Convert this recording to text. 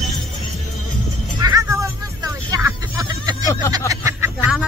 कहाँ।